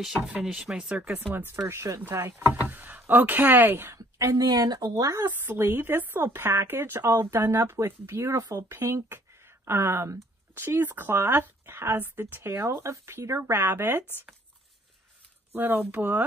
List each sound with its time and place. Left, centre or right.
0.0 s speech: centre
1.3 s speech: right
2.5 s speech: right
3.9 s speech: right
5.4 s speech: right
8.3 s speech: right
10.5 s speech: right
15.5 s speech: right